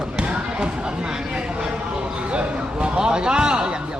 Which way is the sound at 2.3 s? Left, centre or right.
Right.